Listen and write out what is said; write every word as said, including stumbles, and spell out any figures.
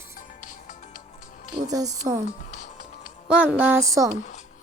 Bu da son. Vallahi son.